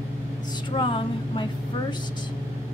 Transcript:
Strong my first